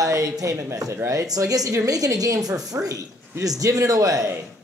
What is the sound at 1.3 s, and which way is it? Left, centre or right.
A woman's voice, right.